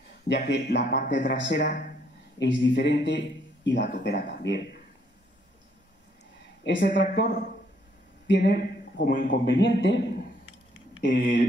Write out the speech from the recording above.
ya que la parte trasera es diferente y la topera también. Este tractor tiene como inconveniente el